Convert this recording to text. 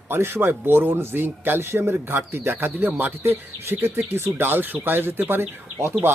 অনেক সময় boron, zinc, ক্যালসিয়ামের ঘাটতি দেখা দিলে মাটিতে সেক্ষেত্রে কিছু ডাল শুকায় যেতে পারে, অথবা